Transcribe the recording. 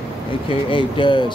AKA Dez.